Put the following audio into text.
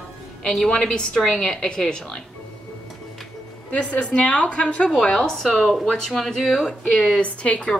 And you want to be stirring it occasionally. This has now come to a boil, so what you want to do is take your